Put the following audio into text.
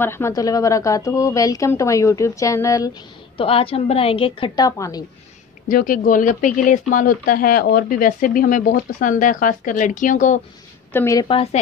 रहमतुल्लाहि व बरकातुहू। Welcome to my YouTube channel. तो आज हम बनाएंगे खट्टा पानी, जो कि गोलगप्पे के लिए इस्तेमाल होता है और भी वैसे भी हमें बहुत पसंद है, ख़ासकर लड़कियों को। तो मेरे पास है।